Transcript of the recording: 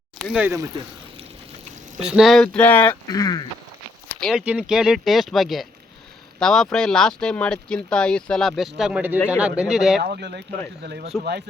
ಹೆಂಗಾಗಿದೆ ಮತ್ತೆ? ಸ್ನೇಹಿತರೆ, ಹೇಳ್ತೀನಿ ಕೇಳಿ ಟೇಸ್ಟ್ ಬಗ್ಗೆ. ತವಾ fry last time ಮಾಡಿದ್ಕಿಂತ ಈ ಸಲ ಬೆಸ್ಟಾಗಿ ಮಾಡಿದ್ವಿ, ಚೆನ್ನಾಗಿ ಬೆಂದಿದೆ. ಯಾವಾಗಲೂ ಲೈಕ್ ಮಾಡ್ತಿದ್ದಲ್ಲ, ಇವತ್ತು ವಾಯ್ಸ್.